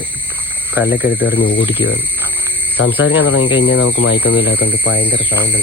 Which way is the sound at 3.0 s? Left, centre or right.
Left.